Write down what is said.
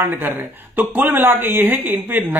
कर रहे हैं। तो कुल मिला के यह है कि इन पे।